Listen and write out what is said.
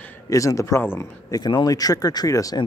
isn't the problem. It can only trick or treat us in.